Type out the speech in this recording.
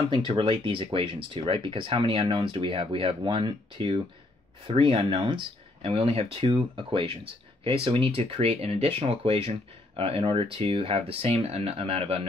Something to relate these equations to, right? Because how many unknowns do we have? We have 1, 2, 3 unknowns, and we only have two equations. Okay, so we need to create an additional equation in order to have the same amount of unknowns.